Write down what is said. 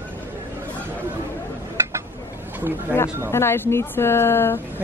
Goeie prijs, man. En hij is niet.